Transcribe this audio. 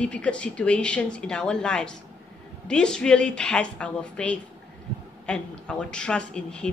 Difficult situations in our lives. This really tests our faith and our trust in Him.